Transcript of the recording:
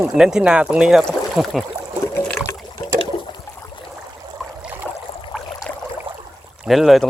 เน้นที่นาตรงนี้ครับ เน้นเลยตรง